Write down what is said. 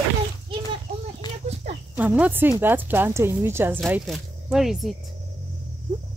I'm not seeing that plantain which has ripened. Where is it?